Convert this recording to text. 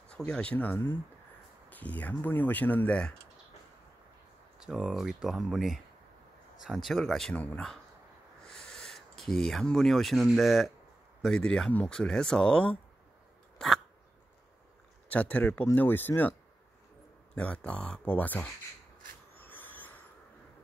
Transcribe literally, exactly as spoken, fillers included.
소개하시는 귀한 분이 오시는데 저기 또 한 분이 산책을 가시는구나. 귀한 분이 오시는데 너희들이 한 몫을 해서 딱 자태를 뽐내고 있으면 내가 딱 뽑아서.